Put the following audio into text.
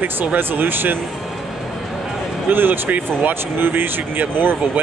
Pixel resolution. Really looks great for watching movies. You can get more of a